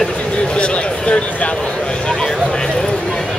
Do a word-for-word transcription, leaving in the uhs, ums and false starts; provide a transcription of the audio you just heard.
You get like thirty battle cries under your command.